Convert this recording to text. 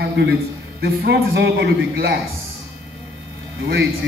Handle it. The front is all going to be glass, the way it